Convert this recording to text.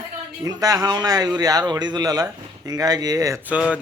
ಇಂಥ ಹಾವನ್ನ ಇವ್ರು ಯಾರು ಹೊಡಿದಿಲ್ಲಲ್ಲ, ಹಿಂಗಾಗಿ ಹೆಚ್ಚು.